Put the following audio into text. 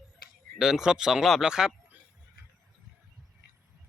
เดินครบ2 รอบแล้วครับ